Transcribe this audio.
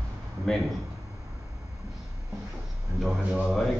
Menos 2 elevado a